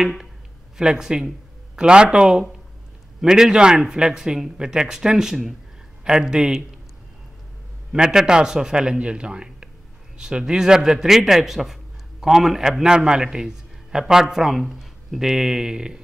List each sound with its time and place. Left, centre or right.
0.7 s a man's voice: centre
7.9 s a man's voice: centre